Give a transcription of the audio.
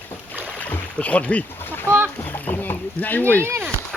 ปลาช่อนเฮ้ย ปลาคอ ใหญ่เว้ย